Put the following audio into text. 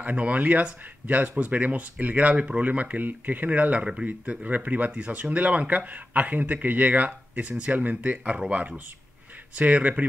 Anomalías. Ya después veremos el grave problema que genera la reprivatización de la banca a gente que llega esencialmente a robarlos. Se